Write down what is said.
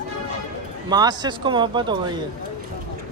मांस से इसको मोहब्बत हो गई है।